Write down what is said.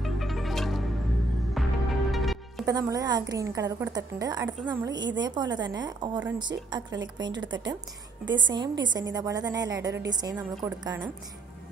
ഇപ്പോൾ നമ്മൾ ആ ഗ്രീൻ കളർ കൊടുത്തിട്ടുണ്ട്. അടുത്ത് നമ്മൾ ഇതേപോലെ തന്നെ orange acrylic paint എടുത്തിട്ട് ഇതേ സെയിം ഡിസൈൻ ഇതേപോലെ തന്നെ ഇലയുടെ ഒരു ഡിസൈൻ നമ്മൾ കൊടുക്കുകയാണ്.